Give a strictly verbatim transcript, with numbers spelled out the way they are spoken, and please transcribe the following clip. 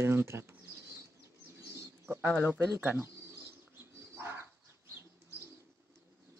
En un trapo. A lo pelícano.